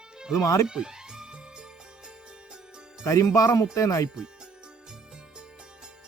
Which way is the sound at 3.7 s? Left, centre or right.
Centre.